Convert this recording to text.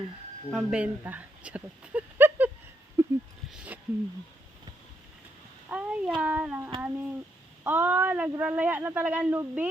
Pambenta. Charot. Ayan, ang aming... Oh, nagralaya na talaga ang lubi.